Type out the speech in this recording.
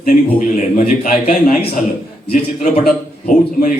त्यांनी भोगलेले आहेत. म्हणजे काय काय नाही झालं जे चित्रपटात होऊ म्हणजे.